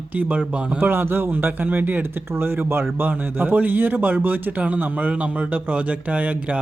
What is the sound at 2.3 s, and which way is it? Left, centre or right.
Speech, right.